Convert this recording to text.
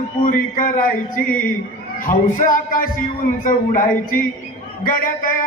पुरी करायची, हौस आकाशी उंच उडायची, गड्या.